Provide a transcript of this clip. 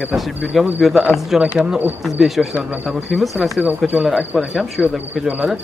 Tashrif buyurganmiz. Bu yerda Azizjon akamni 35 yoshlari bilan tabriklaymiz. Rossiyadan ukajonlari Akbar akam, shu yerdagi ukajonlari.